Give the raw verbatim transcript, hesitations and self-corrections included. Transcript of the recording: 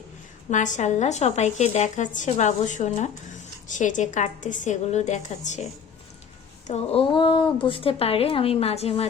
মাশাল্লাহ, সবাইকে দেখাচ্ছে বাবু সোনা, সে যে কাটতেছে সেগুলো দেখাচ্ছে। তো ও বুঝতে পারে আমি মাঝে মাঝে।